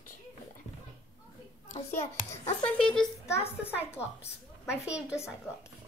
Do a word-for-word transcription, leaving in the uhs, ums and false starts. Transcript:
So yeah, that's my favourite, that's the Cyclops. My favourite Cyclops.